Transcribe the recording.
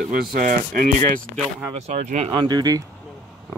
It was, and you guys don't have a sergeant on duty? No.